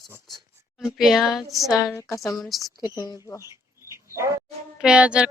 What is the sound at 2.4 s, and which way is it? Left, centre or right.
Speech, centre.